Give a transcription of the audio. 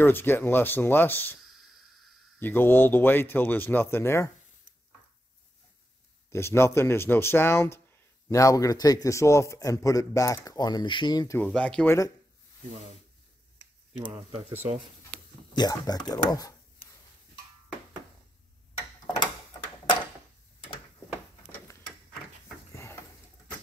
It's getting less and less. You go all the way till there's nothing there. There's nothing, there's no sound. Now we're going to take this off and put it back on the machine to evacuate it. You want to back this off? Yeah, back that off.